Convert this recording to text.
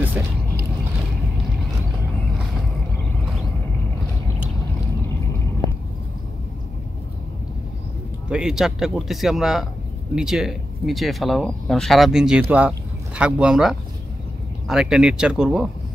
তো এই চারটা করতেছি আমরা নিচে নিচে ফেলাবো, কারণ সারাদিন যেহেতু থাকবো আমরা। আর একটা নেট চার করবো।